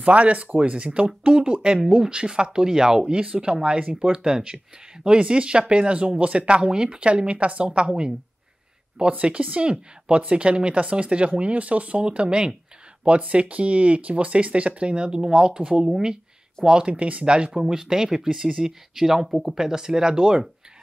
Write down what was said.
Várias coisas. Então tudo é multifatorial, isso que é o mais importante. Não existe apenas um você tá ruim porque a alimentação tá ruim. Pode ser que sim, pode ser que a alimentação esteja ruim e o seu sono também. Pode ser que você esteja treinando num alto volume, com alta intensidade por muito tempo e precise tirar um pouco o pé do acelerador.